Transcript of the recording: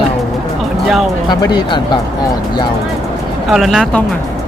อ่อนเยาว์ ถ้าไม่ดีอ่านปากอ่อนเยาว์ เอาแล้วหน้าต้องอ่ะ